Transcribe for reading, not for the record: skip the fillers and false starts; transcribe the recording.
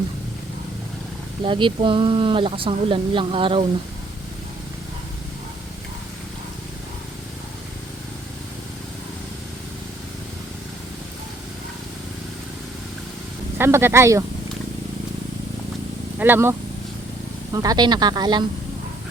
Lagi pong malakas ang ulan, ilang araw na. Saan baga tayo? Alam mo? Ang tatay nakakaalam.